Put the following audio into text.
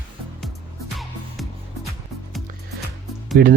വീടിന്റെ